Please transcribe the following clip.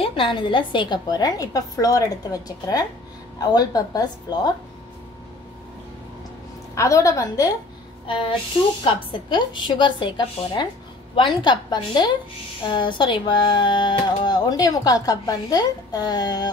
நான் இதில் சேர்க்க போகிறேன். இப்போ ஃப்ளோர் எடுத்து வச்சுக்கிறேன், all purpose floor. அதோட வந்து 2 கப்ஸுக்கு சுகர் சேர்க்க போகிறேன். 1 கப் வந்து சாரி 1.75 கப் வந்து.